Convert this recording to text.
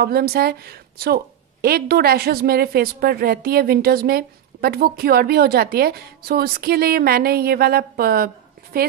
Problems है। सो एक दो रैशेज़ मेरे फेस पर रहती है विंटर्स में, बट वो क्योर भी हो जाती है। सो उसके लिए मैंने ये वाला फेस।